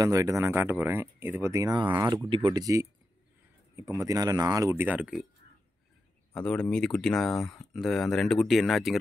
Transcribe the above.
அந்த ஒயிட்டு தான் நான் காட்ட போகிறேன். இது பார்த்தீங்கன்னா 6 குட்டி போட்டுச்சு. இப்போ பார்த்தீங்கன்னா அதில் 4 குட்டி தான் இருக்குது. அதோட மீதி குட்டி நான் அந்த 2 குட்டி என்ன ஆச்சுங்கிற.